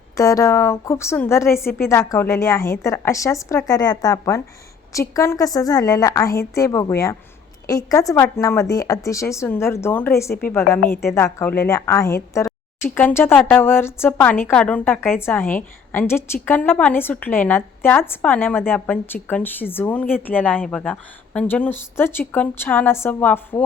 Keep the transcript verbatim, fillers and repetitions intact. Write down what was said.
तर खूप सुंदर रेसिपी दाखवलेली आहे. तर अशाच प्रकारे आता आपण चिकन कसं झालेलं आहे ते बघूया. एकाच वाटणामध्ये अतिशय सुंदर दोन रेसिपी बघा मी इथे दाखवलेल्या आहेत. तर चिकनच्या ताटावरचं पाणी काढून टाकायचं आहे आणि जे चिकनला पाणी सुटलं आहे ना त्याच पाण्यामध्ये आपण चिकन शिजवून घेतलेलं आहे बघा. म्हणजे नुसतं चिकन छान असं वाफवू.